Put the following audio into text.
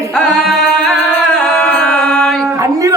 అన్ని.